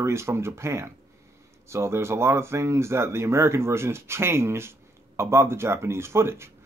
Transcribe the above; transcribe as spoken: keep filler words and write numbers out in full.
From Japan. So there's a lot of things that the American versions changed about the Japanese footage.